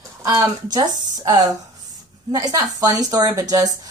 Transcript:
It's not funny story, but just